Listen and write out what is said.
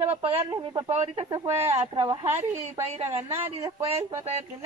Va a pagarle, mi papá ahorita se fue a trabajar y va a ir a ganar y después va a traer dinero.